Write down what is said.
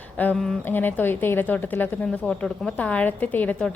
ഇങ്ങനെ തേയിലത്തോട്ടത്തിലൊക്കെ നിന്ന് ഫോട്ടോ എടുക്കുമ്പോൾ താഴത്തെ തേയിലത്തോട്ടം.